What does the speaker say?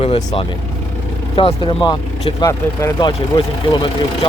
Самі. Час трьома, четвертої передачі, 8 км в час.